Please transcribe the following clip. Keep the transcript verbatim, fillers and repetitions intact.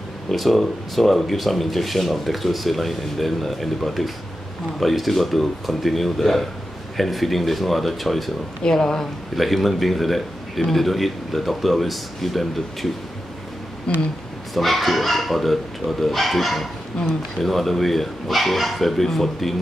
Okay, so so I will give some injection of dextrose saline and then uh, antibiotics. But you still got to continue the Yeah. hand feeding. There's no other choice, you know. Yeah lah. Like human beings like that, if they don't eat, the doctor always give them the tube, Mm. stomach tube or the or the, or the drip. Uh. Mm. There's no other way. Uh. Okay, February fourteen.